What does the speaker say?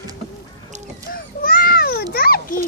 Wow, doggy!